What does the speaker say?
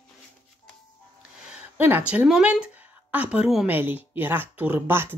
În acel moment apăru Omeli. Era turbat.